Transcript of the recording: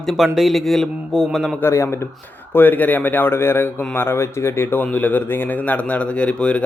ആദ്യം പണ്ട് ഇല്ലിക്കൽ പോകുമ്പോൾ നമുക്കറിയാൻ പറ്റും, പോയവർക്കറിയാൻ പറ്റും, അവിടെ വേറെ മറ വെച്ച് കെട്ടിയിട്ട് ഒന്നുമില്ല, വെറുതെ ഇങ്ങനെ നടന്ന് നടന്ന് കയറിപ്പോയൊരു.